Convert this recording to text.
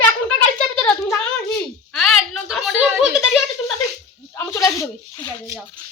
এখনকার গাড়ির চাবি তো না, তুমি জানো না কি? হ্যাঁ, নতুন মডেল। খুলতে দেরি হচ্ছে, তুমি তাদের আমি চলে আসি তবে। ঠিক আছে, যাও।